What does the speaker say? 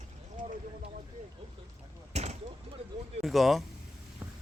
그러니까.